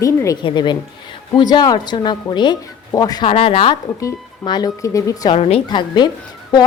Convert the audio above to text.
দিন রেখে দেবেন। পূজা অর্চনা করে সারা রাত ওটি মা লক্ষ্মী দেবীর চরণেই থাকবে।